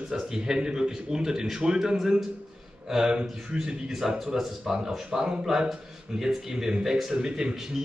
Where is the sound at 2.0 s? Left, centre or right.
Centre.